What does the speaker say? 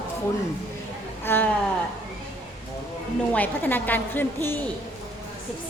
คุณ หน่วยพัฒนาการเคลื่อนที่